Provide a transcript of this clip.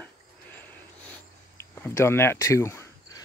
I've done that too.